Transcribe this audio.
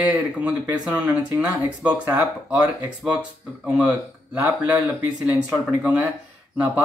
இருக்கும்போது பேசணும்னு நினச்சிங்கன்னா Xbox app R Xbox உங்கள் லேப்பில் இல்லை பிசியில் இன்ஸ்டால் பண்ணிக்கோங்க. நான்.